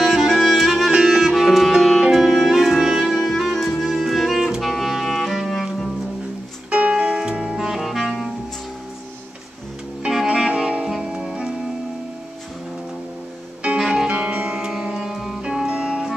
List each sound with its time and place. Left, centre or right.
0.0 s music: centre
1.0 s clarinet: centre
3.5 s music: centre
4.5 s clarinet: centre
5.0 s music: centre
6.7 s music: right
7.5 s saxophone: centre
10.1 s music: centre
13.7 s music: centre
14.0 s music: right